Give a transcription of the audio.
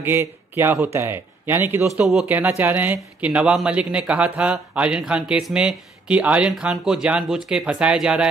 आगे क्या होता है। यानी कि दोस्तों वो कहना चाह रहे हैं कि नवाब मलिक ने कहा था आर्यन खान केस में कि आर्यन खान को जानबूझ के फंसाया जा रहा।